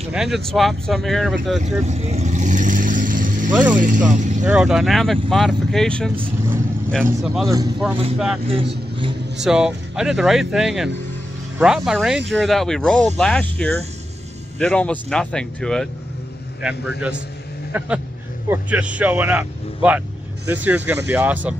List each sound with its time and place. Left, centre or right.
0.1 s speech: centre
1.6 s vehicle: right
3.7 s speech: right
4.5 s speech: centre
7.4 s speech: centre
9.4 s speech: centre